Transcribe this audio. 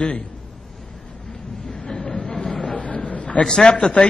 Except that they